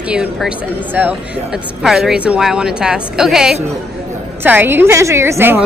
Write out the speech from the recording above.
You in person, so that's part of the reason why I wanted to ask. Okay. Sorry, you can finish what you were saying. No,